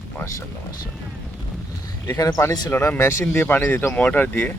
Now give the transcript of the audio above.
মাশাআল্লাহ মাশাআল্লাহ। এখানে পানি ছিল না, মেশিন দিয়ে পানি দিত, মোটর দিয়ে।